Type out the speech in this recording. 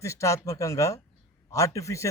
ప్రతిష్టాత్మకంగా ఆర్టిఫిషియల్.